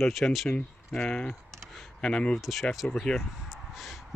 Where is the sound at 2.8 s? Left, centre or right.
Centre.